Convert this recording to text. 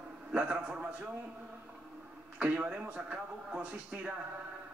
La transformación que llevaremos a cabo consistirá